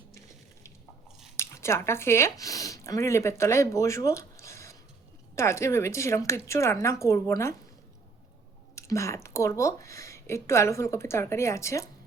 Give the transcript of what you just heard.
চাটা খেয়ে আমি লেপের তলায় বসবো। তো আজকে ভেবেছি সেরকম কিচ্ছু রান্না করব না, ভাত করব, একটু আলু ফুলকপির তরকারি আছে।